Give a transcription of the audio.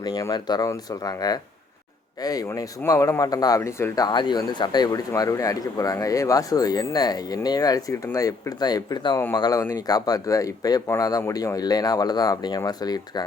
அப்படிங்கிற மாதிரி துறை வந்து சொல்கிறாங்க. ஏய் உன்னை சும்மா விட மாட்டேன்டா அப்படின்னு சொல்லிட்டு ஆதி வந்து சட்டையை பிடிச்சி மறுபடியும் அடிக்க போகிறாங்க. ஏய் வாசு, என்ன என்னையவே அடிச்சுக்கிட்டு இருந்தால் எப்படி தான் உன் மகளை வந்து நீ காப்பாற்றுவ? இப்போயே போனால் தான் முடியும், இல்லைன்னா அவ்வளோதான் அப்படிங்கிற மாதிரி சொல்லிட்டு இருக்காங்க.